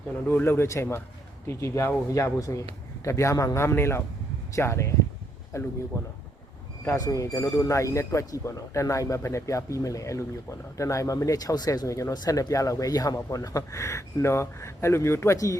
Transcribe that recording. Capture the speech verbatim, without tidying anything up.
ကျွန်တော်တို့လုပ်တဲ့ချိန်မှာဒီကြွေပြားကိုရဖို့ဆိုရင်တပြားမှာငါးမိနစ်လောက်ကြာတယ်အဲ့လိုမျိုးပေါ့နော်ဒါဆိုရင်ကျွန်တော်တို့နာရီနဲ့တွက်ကြည့်ပေါ့နော်တနာရီမှာဘယ်နှပြားပြီးမလဲအဲ့လိုမျိုးပေါ့နော်တနာရီမှာမိနစ်ခြောက်ဆယ်ဆိုရင်ကျွန်တော်ဆယ့်နှစ်ပြားလောက်ပဲရမှာပေါ့နော်နော်အဲ့လိုမျိုးတွက်ကြည့်။